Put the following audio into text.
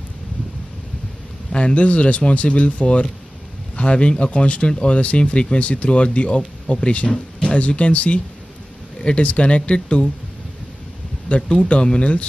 And this is responsible for having a constant or the same frequency throughout the operation. As you can see, it is connected to the two terminals.